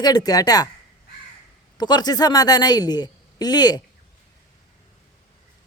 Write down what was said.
എടുക്കുക കേട്ടാ. ഇപ്പൊ കുറച്ച് സമാധാനമായില്ലേ? ഇല്ലേ?